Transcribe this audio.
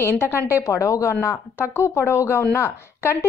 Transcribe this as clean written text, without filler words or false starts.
ఇంతకంటే పొడవుగా ఉన్నా, తక్కువ పొడవుగా ఉన్న కంటి